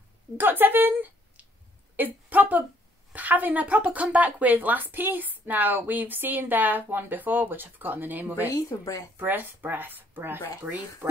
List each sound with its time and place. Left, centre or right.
0.4 s a woman's voice: right
8.5 s speech: left
9.1 s speech: right